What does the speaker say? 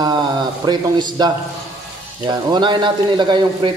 Pritong isda. Yan. Unahin natin ilagay yung pritong